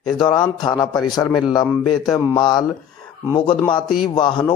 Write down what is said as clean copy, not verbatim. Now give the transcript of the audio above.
इस दौरान थाना परिसर में लंबित माल मुकदमाती वाहनों।